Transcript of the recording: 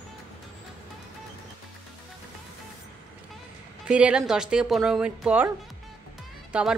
ফিরে এলাম 10 থেকে 15 মিনিট পর। তো আমার